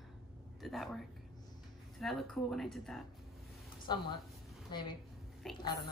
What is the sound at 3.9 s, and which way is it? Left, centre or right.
Speech, centre.